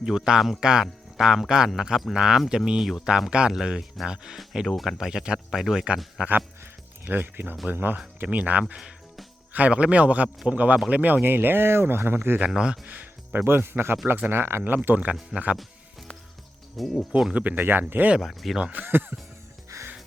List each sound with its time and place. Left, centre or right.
0.0 s speech: centre
4.6 s speech: centre
7.1 s a man's voice: right
12.5 s speech: centre
13.4 s speech: right
15.3 s speech: centre
16.7 s speech: centre
17.3 s speech: right
18.2 s speech: centre
18.7 s speech: right
19.7 s music: right